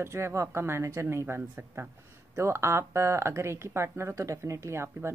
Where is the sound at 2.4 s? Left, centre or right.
Right.